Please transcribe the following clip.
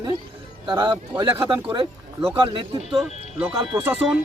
তারা কয়লা খাদান করে, লোকাল নেতৃত্ব, লোকাল প্রশাসন।